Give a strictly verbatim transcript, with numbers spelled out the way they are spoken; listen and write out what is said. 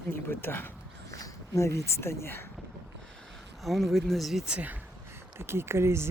Нібито на відстані. А он видно звідси такий колізей.